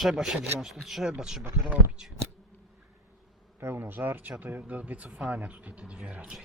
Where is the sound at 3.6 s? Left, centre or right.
Right; by 6.3 s centre.